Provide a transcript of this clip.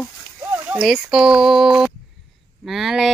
Let's go. มาแล้